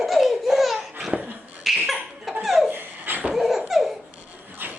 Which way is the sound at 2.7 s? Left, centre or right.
Right.